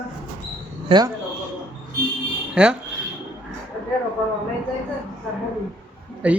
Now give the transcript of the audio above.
હે હે.